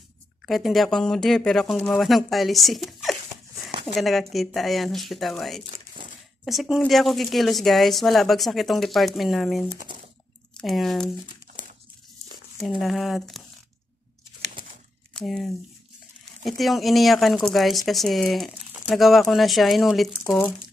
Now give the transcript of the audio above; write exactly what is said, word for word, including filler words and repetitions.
Kahit hindi ako ang mudir, pero akong gumawa ng policy. Hanggang nakakita. Ayan, hospital wide. Kasi kung hindi ako kikilos, guys, wala, bagsak itong department namin. Ayan. Yan lahat. Ayan. Ito yung iniyakan ko, guys, kasi nagawa ko na siya, inulit ko.